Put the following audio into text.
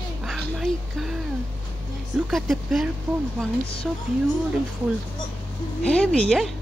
Oh my God. Look at the purple one. It's so beautiful. Heavy, yeah?